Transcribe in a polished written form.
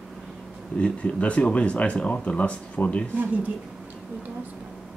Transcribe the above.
Does he open his eyes at all the last 4 days? Yeah, he did. He does, but.